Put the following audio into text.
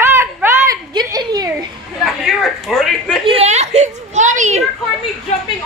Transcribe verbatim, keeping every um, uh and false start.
Run, run! Get in here. Are you recording this? Yeah, it's funny. You record me jumping.